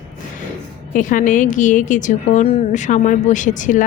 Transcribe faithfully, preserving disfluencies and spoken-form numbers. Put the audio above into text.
এখানে গিয়ে কিছুক্ষণ সময় বসেছিলাম।